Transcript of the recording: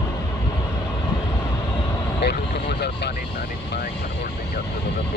Bonjour Toulouse, Alpine 898 Mike, holding at November.